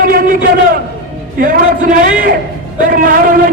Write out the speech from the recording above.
यांनी केलं. एवढंच नाही तर महाराजांनी.